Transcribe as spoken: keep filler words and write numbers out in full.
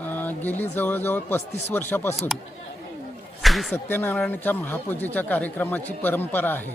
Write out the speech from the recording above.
गेली जवळजवळ पस्तीस वर्षापासून श्री सत्यनारायणाच्या महापूजेच्या कार्यक्रमाची परंपरा आहे.